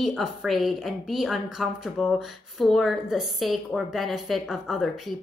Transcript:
Afraid and be uncomfortable for the sake or benefit of other people.